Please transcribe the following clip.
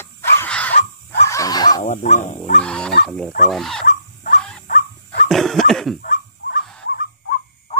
Panggil kawan dia. Bunyi memang panggil kawan.